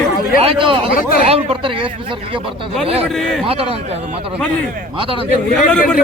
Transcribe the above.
ಆಯ್ತು, ಸಾಹೇಬ್ರು ಬರ್ತಾರೆ, ASP sir ಇಲ್ಲಿಗೆ ಬರ್ತಾ ಇದ್ದಾರೆ. ಮಾತಾಡಂತೆ, ಅದು ಮಾತಾಡಂತೆ, ಮಾತಾಡಂತೆ. ಎಲ್ಲರೂ ಬರ್ಲಿ.